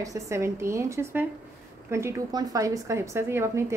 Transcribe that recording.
से 17 इंचेस पे, 22.5 इसका हिप साइज है। ये आप अपनी।